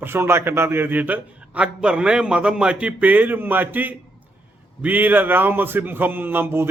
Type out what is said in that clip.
പ്രശ്നം ഉണ്ടാക്കേണ്ടെന്ന് കരുതിയിട്ട് അക്ബറിനെ മതം മാറ്റി പേരും മാറ്റി വീരരാമസിംഹം നമ്പൂതിരി.